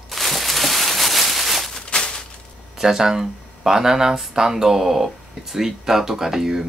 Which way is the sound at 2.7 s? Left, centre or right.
Centre.